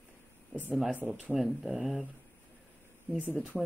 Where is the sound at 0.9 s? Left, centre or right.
Right.